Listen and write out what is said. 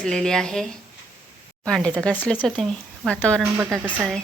आहे. भांडे तर घासलेच होते मी. वातावरण बघा कसं आहे.